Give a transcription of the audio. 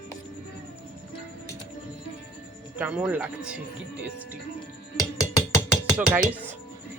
কেমন লাগছে, কি tasty. So guys.